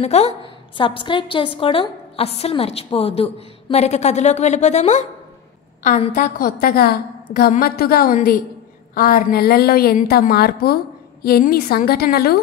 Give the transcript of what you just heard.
కనుక సబ్స్క్రైబ్ చేసుకోవడం అస్సలు మర్చిపోవద్దు. మరిక కథలోకి వెళ్ళిపోదామా? అంతా కొత్తగా గమ్మత్తుగా ఉంది. 6 నెలల్లో ఎంత మార్పు, ఎన్ని సంఘటనలు.